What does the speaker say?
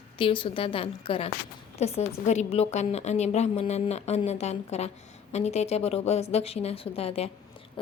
तीळसुद्धा दान करा. तसंच गरीब लोकांना आणि ब्राह्मणांना अन्नदान करा आणि त्याच्याबरोबरच दक्षिणासुद्धा द्या.